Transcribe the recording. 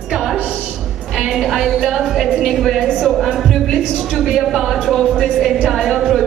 Kash, and I love ethnic wear, so I'm privileged to be a part of this entire project.